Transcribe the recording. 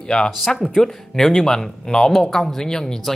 sắc một chút nếu như mà nó bo cong giống như.